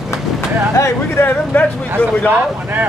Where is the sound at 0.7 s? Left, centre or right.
Left.